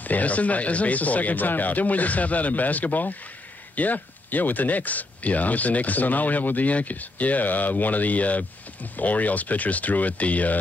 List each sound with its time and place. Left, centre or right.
0.0 s speech: left